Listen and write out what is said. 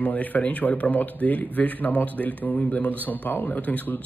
Maneira diferente, eu olho para a moto dele, vejo que na moto dele tem um emblema do São Paulo, né? Eu tenho um escudo do